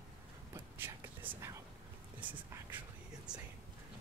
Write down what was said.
But check this out. This is actually insane.